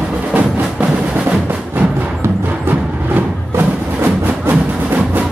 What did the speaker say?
(no speech)